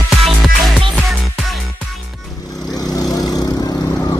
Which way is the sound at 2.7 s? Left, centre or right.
Left.